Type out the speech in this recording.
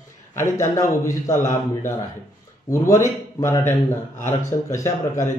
आणि त्यांना ओबीसीचा लाभ मिळणार आहे. उर्वरित मराठ्यांना आरक्षण कशा प्रकारे?